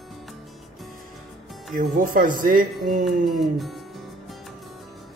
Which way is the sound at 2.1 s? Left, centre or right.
Right.